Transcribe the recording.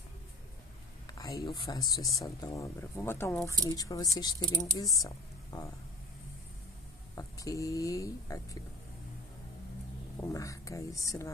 Aí, eu faço essa dobra. Vou botar um alfinete pra vocês terem visão, ó. Ok, aqui. Vou marcar esse lado.